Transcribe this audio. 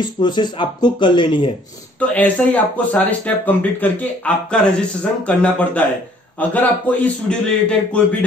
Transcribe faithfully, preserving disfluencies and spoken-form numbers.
Process आपको कर लेनी है। तो ऐसा ही आपको सारे स्टेप कंप्लीट करके आपका रजिस्ट्रेशन करना पड़ता है। अगर आपको इस वीडियो रिलेटेड कोई भी